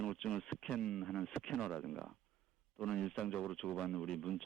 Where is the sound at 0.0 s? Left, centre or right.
Centre.